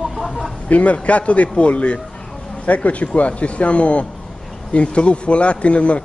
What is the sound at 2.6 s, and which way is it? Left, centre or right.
Speech, left.